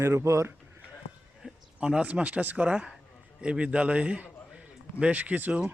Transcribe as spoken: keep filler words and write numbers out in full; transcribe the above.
এর উপর honours masters করা। এই বিদ্যালয়ে বেশ কিছু।